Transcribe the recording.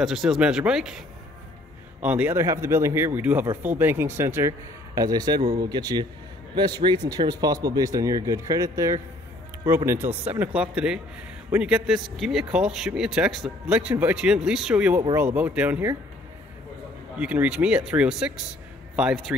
That's our sales manager, Mike. On the other half of the building here, we do have our full banking center. As I said, where we'll get you best rates and terms possible based on your good credit there. We're open until 7 o'clock today. When you get this, give me a call, shoot me a text. I'd like to invite you in, at least show you what we're all about down here. You can reach me at 306-539.